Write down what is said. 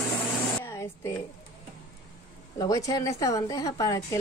Lo voy a echar en esta bandeja para que